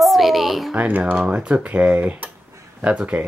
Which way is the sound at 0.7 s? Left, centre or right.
Right.